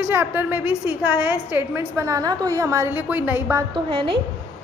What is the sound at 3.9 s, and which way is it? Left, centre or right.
Speech, right.